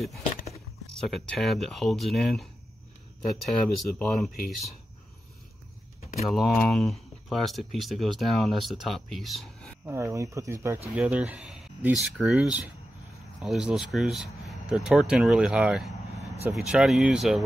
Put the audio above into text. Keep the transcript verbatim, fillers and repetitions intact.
It's like a tab that holds it in. That tab is the bottom piece. And the long plastic piece that goes down, that's the top piece. All right, when you put these back together, these screws, all these little screws, they're torqued in really high. So if you try to use a